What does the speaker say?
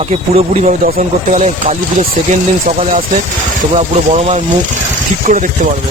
মাকে পুরোপুরিভাবে দর্শন করতে গেলে কালী পুজোর সেকেন্ড দিন সকালে আসলে তোমরা পুরো বড় মায়ের মুখ ঠিক করে দেখতে পারবে।